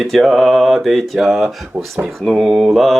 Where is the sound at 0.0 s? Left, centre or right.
Centre.